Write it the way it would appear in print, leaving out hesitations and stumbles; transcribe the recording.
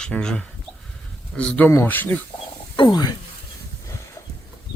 Вже з домашніх. Ой.